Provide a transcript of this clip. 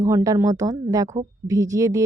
ঘন্টার মতন। দেখো ভিজিয়ে দিয়ে।